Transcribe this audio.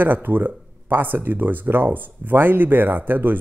Temperatura passa de 2 graus, vai liberar até 2